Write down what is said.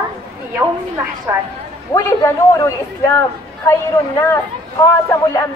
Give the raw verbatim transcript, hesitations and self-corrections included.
في يوم المحشر. ولد نور الإسلام، خير الناس، خاتم الأنبياء.